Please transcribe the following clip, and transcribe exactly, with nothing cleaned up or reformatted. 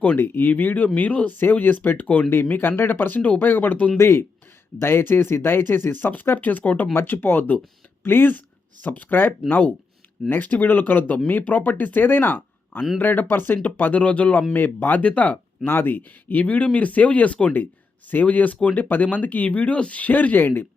ఈ వీడియో మీరు సేవ్ చేసి పెట్టుకోండి, మీకు హండ్రెడ్ పర్సెంట్ ఉపయోగపడుతుంది. దయచేసి దయచేసి సబ్స్క్రైబ్ చేసుకోవటం మర్చిపోవద్దు. Please subscribe now. Next వీడియోలో కలుద్దాం. మీ ప్రాపర్టీస్ ఏదైనా హండ్రెడ్ పర్సెంట్ పది రోజుల్లో అమ్మే బాధ్యత నాది. ఈ వీడియో మీరు సేవ్ చేసుకోండి, సేవ్ చేసుకోండి. పది మందికి ఈ వీడియో షేర్ చేయండి.